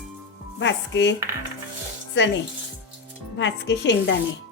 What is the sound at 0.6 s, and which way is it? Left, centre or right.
Speech, left.